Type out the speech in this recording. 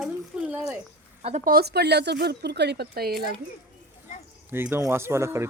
अजून फुलणार आहे. आता पाऊस पडल्यावर तर भरपूर कढीपत्ता येईल अजून. एकदम वासवाला कढी.